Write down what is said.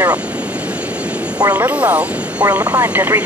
We're a little low. We're a little climb to 3.